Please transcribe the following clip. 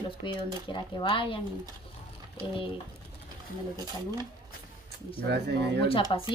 Los cuide donde quiera que vayan y que me les dé salud. Y sobre todo Gracias, mucha paciencia.